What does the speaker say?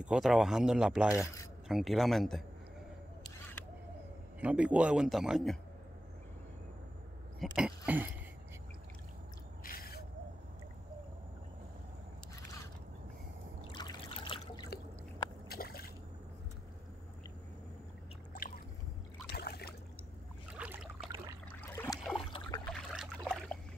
Trabajando en la playa, tranquilamente. Una picúa de buen tamaño.